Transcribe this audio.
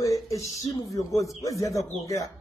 Heshimu viongozi, huwezi anza kuongea.